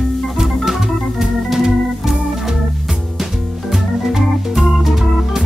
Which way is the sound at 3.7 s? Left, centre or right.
Centre.